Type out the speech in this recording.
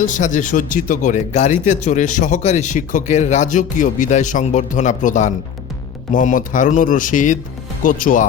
সাজে সজ্জিত করে গাড়িতে চড়ে সহকারী শিক্ষকের রাজকীয় বিদায় সংবর্ধনা প্রদান। মোহাম্মদ হারুনুর রশিদ, কচুয়া।